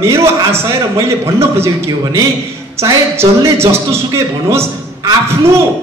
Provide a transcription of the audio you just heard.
मेरो आशय र मैले भन्न खोजेको के हो भने चाहे जसले जस्तो सुकै भनोस्, आफ्नो।